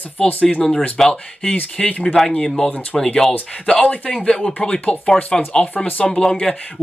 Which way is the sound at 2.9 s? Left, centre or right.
Centre.